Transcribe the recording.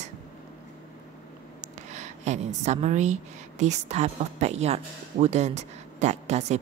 And in summary, this type of backyard wooden deck gazebo.